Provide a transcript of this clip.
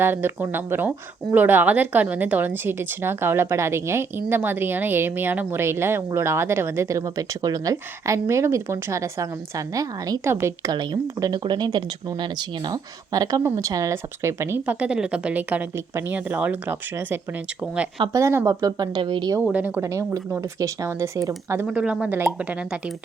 இருந்திருக்கும்னு நம்புகிறோம். உங்களோட ஆதார் கார்டு வந்து தொலைஞ்சிடுச்சுன்னா கவலைப்படாதீங்க. இந்த மாதிரியான எளிமையான முறையில் உங்களோட ஆதாரை வந்து திரும்ப பெற்றுக்கொள்ளுங்கள். அண்ட் மேலும் இது போன்ற அரசாங்கம் சார்ந்த அனைத்து அப்டேட்களையும் உடனுக்குடனே தெரிஞ்சுக்கணும்னு நினச்சிங்கன்னா மறக்காம நம்ம சேனலை சப்ஸ்கிரைப் பண்ணி பக்கத்தில் இருக்க பெல் ஐக்கானை கிளிக் பண்ணி அதில் ஆளுங்கிற ஆப்ஷனை செட் பண்ணி வச்சுக்கோங்க. அப்போ தான் நம்ம அப்லோட் பண்ணுற வீடியோ உடனுக்குடனே உங்களுக்கு நோட்டிஃபிகேஷனாக வந்து சேரும். அது மட்டும் இல்லாமல் அந்த லைக் பட்டனை தட்டி விட்டு.